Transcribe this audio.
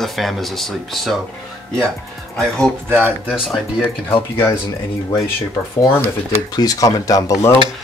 The fam is asleep. So yeah, I hope that this idea can help you guys in any way, shape, or form. If it did, please comment down below.